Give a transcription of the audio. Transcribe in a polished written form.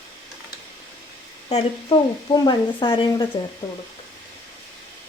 അല്പം ഉപ്പും പഞ്ചസാരയും കൂടെ ചേർത്ത് കൊടുക്കുക.